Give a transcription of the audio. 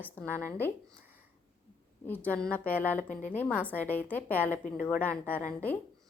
చేస్తున్నానండి. ఈ జొన్న పేలాల పిండిని మా సైడ్ అయితే పేలపిండి కూడా అంటారండి.